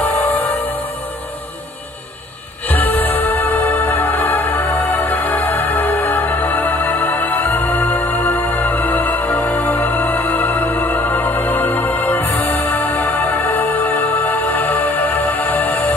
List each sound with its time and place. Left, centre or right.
0.0 s music: left
2.7 s music: left